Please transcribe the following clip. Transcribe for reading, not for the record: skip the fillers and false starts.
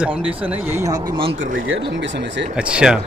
Foundation है, यही यहाँ की मांग कर रही है लंबे समय से। अच्छा।